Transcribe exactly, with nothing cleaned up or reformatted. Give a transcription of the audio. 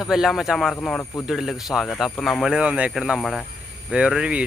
അപ്പോൾ എല്ലാ മച്ചാന്മാർക്കും നമ്മുടെ പുതിയ സ്വാഗതം. അപ്പോൾ നമ്മൾ വന്നേക്കുന്നത് നമ്മുടെ വേറൊരു വീഡിയോ.